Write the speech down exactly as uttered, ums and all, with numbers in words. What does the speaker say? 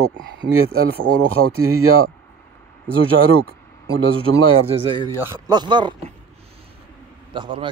مية ألف أورو خاوتي هي زوج عروق ولا زوج ملاير جزائرية. الأخضر الأخضر ما.